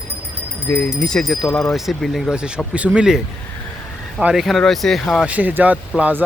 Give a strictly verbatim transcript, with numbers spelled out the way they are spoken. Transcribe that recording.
যে নিচে যে তলা রয়েছে, বিল্ডিং রয়েছে, সব কিছু মিলিয়ে। আর এখানে রয়েছে শেহজাদ প্লাজা।